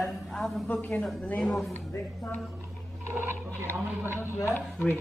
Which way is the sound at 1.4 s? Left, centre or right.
Centre.